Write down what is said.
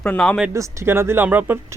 আপনার নাম, অ্যাড্রেস, ঠিকানা দিলে আমরা আপনার